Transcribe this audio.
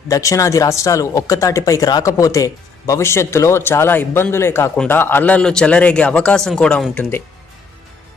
దక్షిణాది రాష్ట్రాలు ఒక్కతాటిపైకి రాకపోతే భవిష్యత్తులో చాలా ఇబ్బందులే కాకుండా అల్లర్లు చెలరేగే అవకాశం కూడా ఉంటుంది.